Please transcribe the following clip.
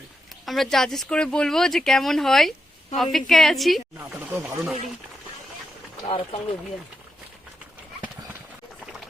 আমরা জাজেস করে বলবো যে কেমন হয়, অপেক্ষায় আছি। না, তাহলে তো ভালো না। আর।